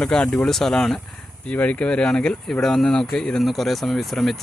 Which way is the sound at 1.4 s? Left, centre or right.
Left.